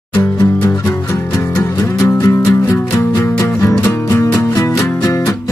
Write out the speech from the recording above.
(no speech)